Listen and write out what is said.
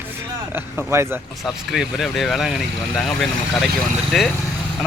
Bye sir. Subscriber அப்படியே வேளாங்கண்ணிக்கு வந்தாங்க. அப்படியே நம்ம கடைக்கு வந்துட்டு.